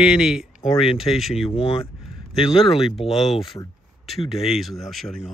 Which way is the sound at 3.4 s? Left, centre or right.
Centre.